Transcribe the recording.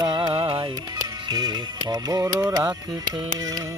সে খবর রাখতে।